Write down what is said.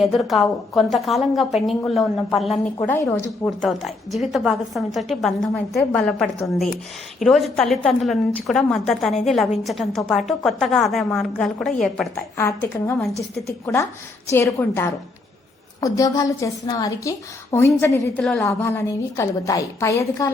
ఎదురు కావు. కొంతకాలంగా పెండింగుల్లో ఉన్న పనులన్నీ కూడా ఈరోజు పూర్తవుతాయి. జీవిత భాగస్వామితోటి బంధం అయితే బలపడుతుంది. ఈరోజు తల్లిదండ్రుల నుంచి కూడా మద్దతు అనేది లభించడంతో పాటు కొత్తగా ఆదాయ మార్గాలు కూడా ఏర్పడతాయి. ఆర్థికంగా మంచి స్థితికి కూడా చేరుకుంటారు. ఉద్యోగాలు చేస్తున్న వారికి ఊహించని రీతిలో లాభాలు అనేవి కలుగుతాయి. పై అధికారుల